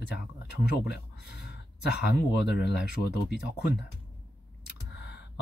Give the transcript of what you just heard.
的价格，承受不了，在韩国的人来说都比较困难。